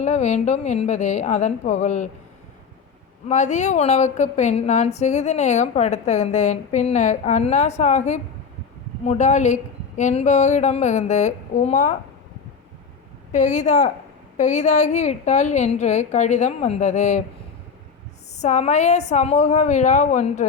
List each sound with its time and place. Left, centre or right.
0.0 s a woman's voice: left
3.2 s a woman's voice: left
13.3 s a woman's voice: left
18.3 s a woman's voice: left